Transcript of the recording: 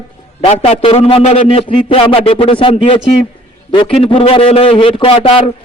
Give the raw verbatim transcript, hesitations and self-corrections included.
Doctor তরুণ মণ্ডলের নেতৃত্বে আমরা ডেপুটেশন দিয়েছি দক্ষিণ পূর্ব রেলওয়ে হেডকোয়ার্টার।